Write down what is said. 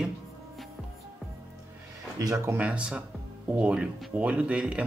E já começa o olho. O olho dele é